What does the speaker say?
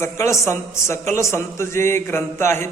सकल संत जे ग्रंथ आहेत.